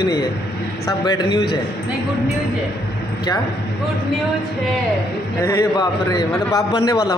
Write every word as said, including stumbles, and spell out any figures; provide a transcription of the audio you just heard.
नहीं है, सब बैड न्यूज है। नहीं, गुड न्यूज है। क्या? गुड न्यूज है। अरे बाप रे, मतलब बाप बनने वाला।